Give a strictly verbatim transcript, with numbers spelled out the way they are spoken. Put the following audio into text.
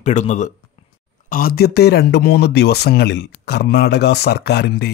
പെടുന്നത്. ആദ്യത്തെ രണ്ട് മൂന്ന് ദിവസങ്ങളിൽ കർണാടക സർക്കാരിന്റെ.